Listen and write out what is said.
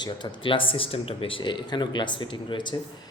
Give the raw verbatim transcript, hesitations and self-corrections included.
অর্থাৎ গ্লাস সিস্টেমটা বেশি। এখানেও গ্লাস ফিটিং রয়েছে।